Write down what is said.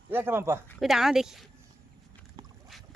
এই একটা পাম্পা। ওই দাঁড়া দেখি।